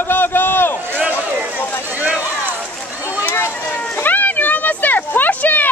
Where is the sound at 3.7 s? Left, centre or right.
Left.